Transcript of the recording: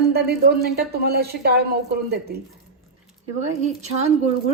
आनंदाने 2 मिनिटात तुम्हाला अशी डाळ मऊ करून देतील. हे बघा, ही छान गुळगुळ.